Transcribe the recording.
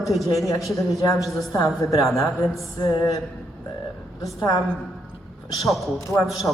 Tydzień, jak się dowiedziałam, że zostałam wybrana, więc dostałam szoku, byłam w szoku.